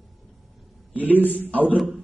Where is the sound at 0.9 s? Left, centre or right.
Right.